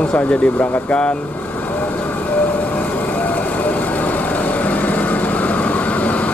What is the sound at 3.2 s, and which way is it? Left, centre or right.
Vehicle, left.